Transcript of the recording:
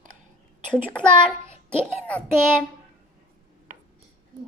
Çocuklar, gelin hadi.